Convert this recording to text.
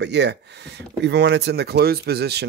But yeah, even when it's in the closed position,